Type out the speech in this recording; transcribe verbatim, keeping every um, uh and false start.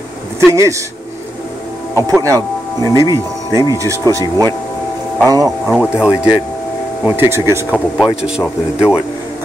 The thing is, I'm putting out, maybe, maybe just 'cause he went, I don't know. I don't know what the hell he did. It only takes, I guess, a couple bites or something to do it.